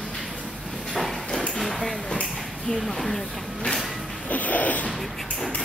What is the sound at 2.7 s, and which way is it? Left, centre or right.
Speech, centre.